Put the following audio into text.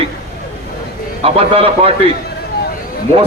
అబద్ధాల పార్టీ.